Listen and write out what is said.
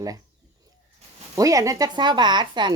เลย อุ้ย อันนั้นจัก 20 บาทซั่น